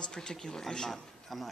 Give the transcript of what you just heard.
This particular issue. I'm not.